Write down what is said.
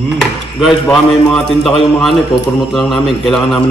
Guys, baka may mga tinda kayong mga ano, ipopromote lang namin. Kailangan namin.